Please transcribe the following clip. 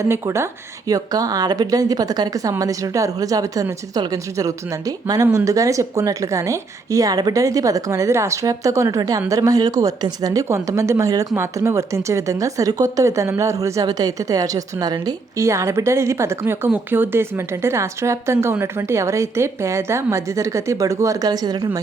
కూడా ఈ యొక్క ఆడబిడ్డ నిధి పథకానికి సంబంధించినటువంటి అర్హుల జాబితా నుంచి తొలగించడం జరుగుతుందండి. మనం ముందుగానే చెప్పుకున్నట్లుగానే ఈ ఆడబిడ్డ నిధి పథకం అనేది రాష్ట్ర వ్యాప్తంగా ఉన్నటువంటి అందరి మహిళలకు వర్తించదండి. కొంతమంది మహిళలకు మాత్రమే వర్తించే విధంగా సరికొత్త విధానంలో అర్హుల జాబితా అయితే తయారు చేస్తున్నారండి. ఈ ఆడబిడ్డ నిధి పథకం యొక్క ముఖ్య ఉద్దేశం ఏంటంటే రాష్ట్ర వ్యాప్తంగా ఉన్నటువంటి ఎవరైతే పేద, మధ్యతరగతి, బడుగు వర్గాలకు చెందినటువంటి